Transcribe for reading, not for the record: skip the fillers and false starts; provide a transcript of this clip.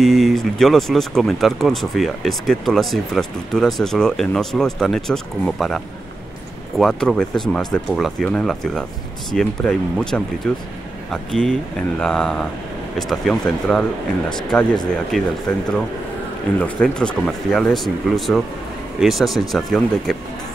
Y yo lo suelo comentar con Sofía, es que todas las infraestructuras en Oslo están hechas como para 4 veces más de población en la ciudad. Siempre hay mucha amplitud aquí en la estación central, en las calles de aquí del centro, en los centros comerciales incluso, esa sensación de que